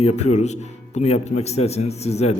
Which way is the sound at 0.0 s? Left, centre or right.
Left.